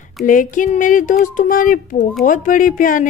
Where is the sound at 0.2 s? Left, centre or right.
Left.